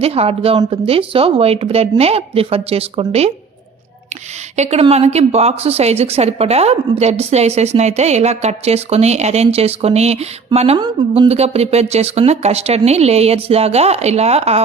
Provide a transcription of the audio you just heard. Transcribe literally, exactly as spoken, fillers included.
హార్డ్గా ఉంటుంది. So white బ్రెడ్నే prefer చేసుకోండి. ఇక్కడ మనకి బాక్స్ సైజుకి సరిపడా బ్రెడ్ స్లైసెస్ని అయితే ఇలా కట్ చేసుకొని, అరేంజ్ చేసుకొని, మనం ముందుగా ప్రిపేర్ చేసుకున్న కస్టర్డ్ని లేయర్స్ లాగా ఇలా.